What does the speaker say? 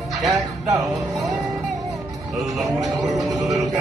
Cat dog. Alone in the world with a little cat.